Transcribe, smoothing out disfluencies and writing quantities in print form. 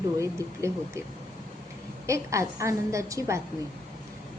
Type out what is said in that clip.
डोळे दिपले होते. एक आनंदाची बातमी.